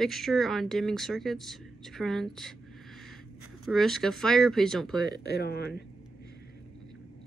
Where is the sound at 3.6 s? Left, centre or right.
Centre.